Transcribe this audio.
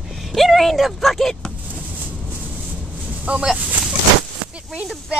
It rained a bucket! Oh my god. It rained a